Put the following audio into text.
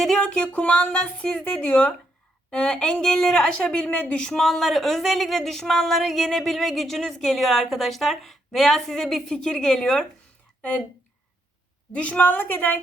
Diyor ki kumanda sizde diyor. Engelleri aşabilme, düşmanları, özellikle düşmanları yenebilme gücünüz geliyor arkadaşlar. Veya size bir fikir geliyor. Düşmanlık eden